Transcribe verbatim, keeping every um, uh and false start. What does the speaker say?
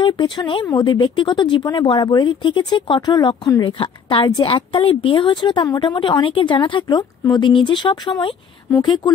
পেছনে মোদির ব্যক্তিগত জীবনে বরাবরই থেকেছে কঠোর লক্ষণরেখা। তার যে এককালে বিয়ে হয়েছিল তা মোটামুটি অনেকের জানা থাকলেও মোদি নিজে সব সময় মুখে।